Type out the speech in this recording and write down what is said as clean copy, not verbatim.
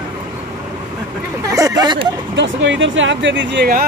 10 को इधर से आप दे दीजिएगा।